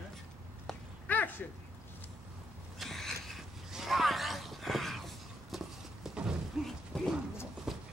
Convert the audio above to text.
Action!